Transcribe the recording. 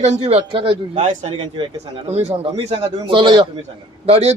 स्थानिकांची व्याख्या काय तुझी? काय स्थानिकांची व्याख्या सांगा ना. तुम्ही सांगा. तुम्ही सांगा, तुम्ही मोठे चला या. आहात, तुम्ही सांगा. गाडी.